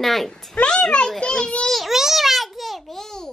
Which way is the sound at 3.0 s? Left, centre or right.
Centre.